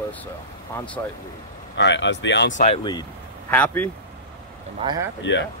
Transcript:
So, on-site lead. All right, as the on-site lead. Happy? Am I happy? Yeah.